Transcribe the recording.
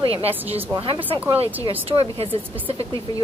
Your messages will 100% correlate to your story because it's specifically for you.